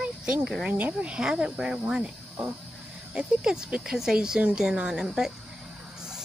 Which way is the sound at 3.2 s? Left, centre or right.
Centre.